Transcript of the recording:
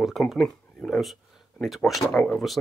Or the company, who knows. I need to wash that out, obviously.